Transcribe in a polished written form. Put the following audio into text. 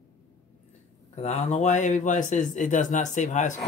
Because I don't know why everybody says it does not save high score.